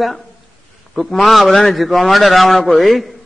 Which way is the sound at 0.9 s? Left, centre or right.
Centre.